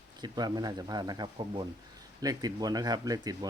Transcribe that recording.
คิดว่าไม่น่าจะพลาดนะครับครบบน เลขติดบนนะครับ เลขติดบน